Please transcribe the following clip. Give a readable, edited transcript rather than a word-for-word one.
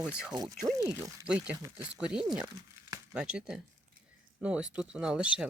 Ось хаутюнію витягнути з корінням, бачите? Ну, ось тут вона лише.